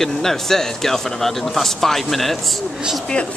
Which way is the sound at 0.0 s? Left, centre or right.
Centre.